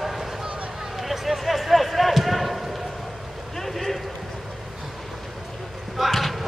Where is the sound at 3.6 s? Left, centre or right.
Centre.